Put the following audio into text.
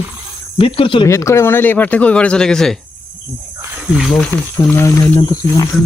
ভেদ করে চলে ভেদ করে মনে হয় এপার থেকে ওই পারে চলে গেছে।